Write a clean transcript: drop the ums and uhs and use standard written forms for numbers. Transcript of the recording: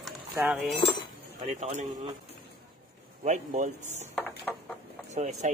Sa akin, palit ako ng white bolts. So,